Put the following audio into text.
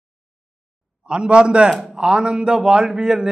அன்பார்ந்த ஆனந்த வாழ்வியல்.